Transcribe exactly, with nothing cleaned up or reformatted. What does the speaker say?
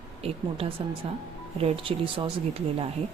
एक मोठा चमचा red chilli sauce घेतलेला आहे.